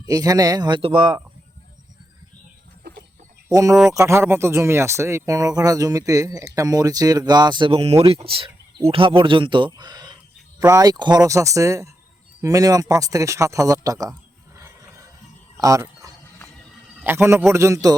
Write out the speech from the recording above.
এখানে হয়তোবা 15 কাঠার মতো জমি আছে। এই 15 কাঠা জমিতে একটা মরিচের গাছ এবং মরিচ উঠা পর্যন্ত প্রায় খরচ আছে মিনিমাম 5 থেকে 7 হাজার টাকা। আর এখনও পর্যন্ত।